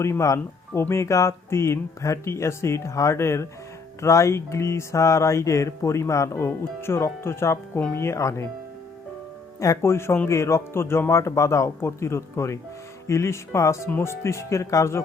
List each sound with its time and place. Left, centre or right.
0.0 s music: left
9.6 s music: left